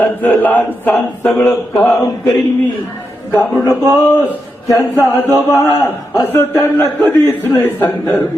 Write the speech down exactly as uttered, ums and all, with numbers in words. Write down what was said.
त्यांचं लहान सहान सगळं काम करीन मी. घाबरू नकोस. त्यांचा आजोबा असं त्यांना कधीच नाही सांगणार.